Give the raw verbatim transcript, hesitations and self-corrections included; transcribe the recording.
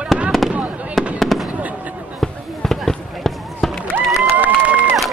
Worden aangevallen door aliens.